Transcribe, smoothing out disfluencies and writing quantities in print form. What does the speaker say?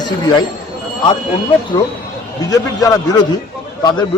CBI, আর অন্যত্র বিজেপির যারা বিরোধী তাদের।